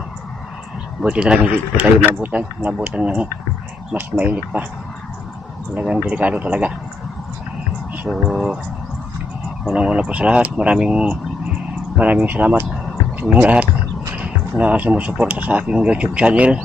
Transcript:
Buti na lang hindi po tayo nabutan ng mas mainit pa. Talagang delikado talaga. So, unang-una po sa lahat, maraming maraming salamat sa inyong lahat na sumusuporta sa aking YouTube channel.